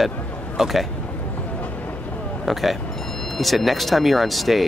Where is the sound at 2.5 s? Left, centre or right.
Centre.